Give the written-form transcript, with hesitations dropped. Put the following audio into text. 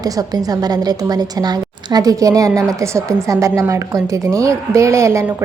ಮತ್ತು ಸೊಪ್ಪಿನ ಸಾಂಬಾರು ಅಂದರೆ ತುಂಬಾ ಚೆನ್ನಾಗಿ, ಅದಕ್ಕೇ ಅನ್ನ ಮತ್ತು ಸೊಪ್ಪಿನ ಸಾಂಬಾರನ್ನ ಮಾಡ್ಕೊತಿದ್ದೀನಿ. ಬೇಳೆ ಎಲ್ಲನೂ ಕೂಡ.